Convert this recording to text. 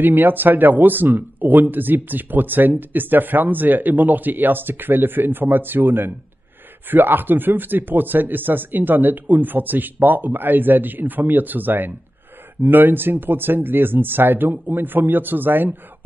Die Mehrzahl der Russen, rund 70%, ist der Fernseher immer noch die erste Quelle für Informationen. Für 58% ist das Internet unverzichtbar, um allseitig informiert zu sein. 19% lesen Zeitung, um informiert zu sein.